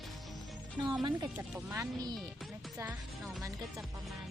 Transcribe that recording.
หน่อมันก็จะประมาณนี้นะจ๊ะ หน่อมันก็จะประมาณ